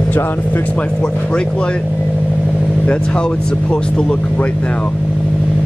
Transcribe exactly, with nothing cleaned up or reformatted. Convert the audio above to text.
John fixed my fourth brake light. That's how it's supposed to look right now.